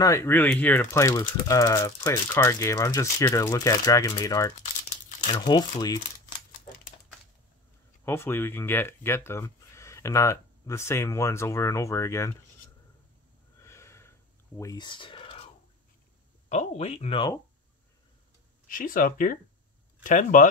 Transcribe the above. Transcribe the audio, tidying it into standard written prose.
Not really here to play the card game. I'm just here to look at Dragonmaid art, and hopefully we can get them, and not the same ones over and over again. Waste. Oh wait, no. She's up here. $10.